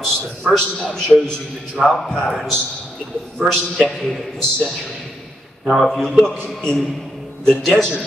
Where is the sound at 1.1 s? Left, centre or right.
Centre.